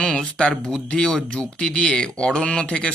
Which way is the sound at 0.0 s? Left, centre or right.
Left.